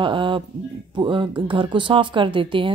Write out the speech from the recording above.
घर को साफ़ कर देते हैं।